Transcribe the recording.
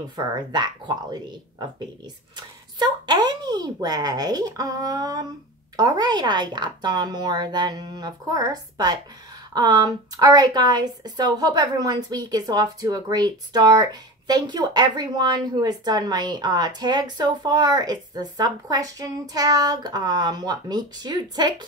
For that quality of babies. So anyway, all right, I yapped on more than, of course, but all right, guys. So hope everyone's week is off to a great start. Thank you, everyone who has done my tag so far. It's the sub-question tag. What makes you tick?